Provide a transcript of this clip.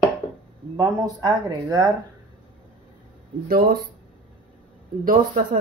Vamos a agregar dos tazas.